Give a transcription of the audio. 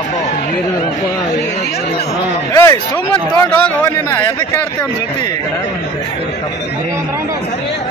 ಏಯ್ ಸುಮ್ಮನೆ ತೊಗೊಂಡು ಹೋಗೋ ನೀನ, ಎದಕ್ಕೆ ಆಡ್ತೇವೆ ಅವ್ನ ಜೊತೆ?